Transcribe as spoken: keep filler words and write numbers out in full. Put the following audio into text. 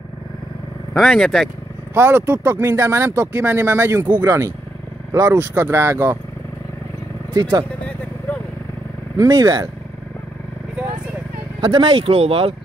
Na menjetek! Hallott, tudtok mindent, már nem tudok kimenni, mert megyünk ugrani. Laruska drága. Cica. Mivel? Mivel szeretnél? Hát de melyik lóval?